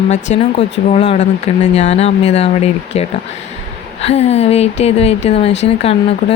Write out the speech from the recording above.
അമ്മച്ചനും കൊച്ചുമോളും അവിടെ നിൽക്കുന്നുണ്ട്. ഞാനും അമ്മയും അവിടെ ഇരിക്കുക കേട്ടോ. വെയിറ്റ് ചെയ്ത് വെയിറ്റ് ചെയ്ത് മനുഷ്യന് കണ്ണിൽ കൂടെ.